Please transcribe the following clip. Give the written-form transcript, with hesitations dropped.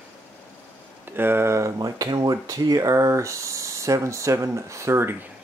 My Kenwood TR-7730.